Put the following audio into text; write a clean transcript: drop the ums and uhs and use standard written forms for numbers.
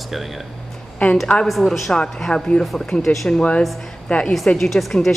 Getting it. And I was a little shocked how beautiful the condition was, that you said you just conditioned.